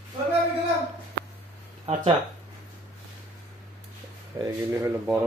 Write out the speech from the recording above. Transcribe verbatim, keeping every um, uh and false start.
আচ্ছা, এগুলি হলো বড়।